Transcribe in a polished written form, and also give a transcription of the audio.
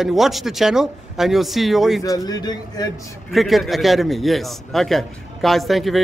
And watch the channel and you'll see your Leading Edge Cricket Academy. Yes. Okay. Guys, thank you very